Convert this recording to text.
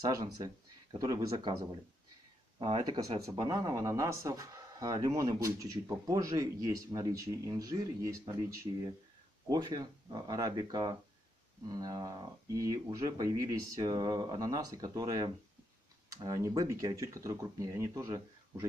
Саженцы, которые вы заказывали. Это касается бананов, ананасов. Лимоны будут чуть-чуть попозже. Есть в наличии инжир, есть в наличии кофе арабика. И уже появились ананасы, которые не бэбики, а чуть которые крупнее. Они тоже уже